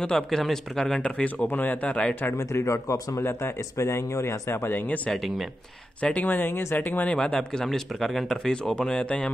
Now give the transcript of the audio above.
तो आपके सामने इस प्रकार का इंटरफेस ओपन हो जाता है। राइट साइड में 3 डॉट का ऑप्शन मिल जाता है, इस पे जाएंगे और यहाँ से आप आ जाएंगे सेटिंग में। सेटिंग में जाएंगे, सेटिंग में आने के बाद आपके सामने इस प्रकार का इंटरफेस ओपन हो जाता है। यहाँ।